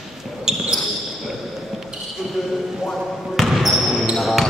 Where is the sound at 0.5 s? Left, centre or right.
Centre.